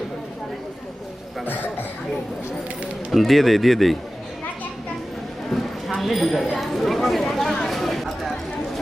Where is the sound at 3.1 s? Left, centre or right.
Centre.